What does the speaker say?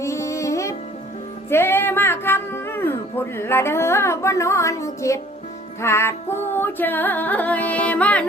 ด เสมาคำพุ่นละเด้อบ่นอนคิด ขาดผู้เชยมา